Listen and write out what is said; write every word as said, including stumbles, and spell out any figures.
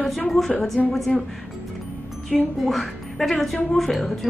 这个菌菇水和菌菇精，菌菇，那这个菌菇水和菌。